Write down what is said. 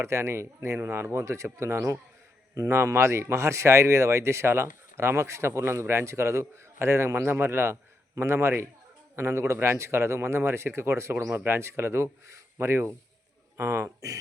పడతాయని నేను నా అనుభవంతో చెప్తున్నాను. మాది మహర్షి ఆయుర్వేద వైద్యశాల రామకృష్ణపూర్ నందు బ్రాంచ్ కలదు. అదేవిధంగా మందమర్రి నందు కూడా బ్రాంచ్ కలదు. మందమర్రి సిర్కకోటలో కూడా మన బ్రాంచ్ కలదు. మరియు.